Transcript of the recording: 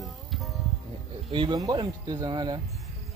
Uyibambona mjideza ngala.